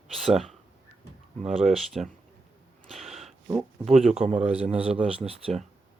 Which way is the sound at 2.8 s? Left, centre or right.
Centre.